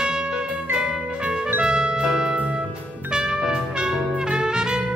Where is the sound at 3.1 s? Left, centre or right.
Centre.